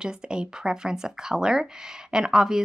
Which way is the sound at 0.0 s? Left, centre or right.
Centre.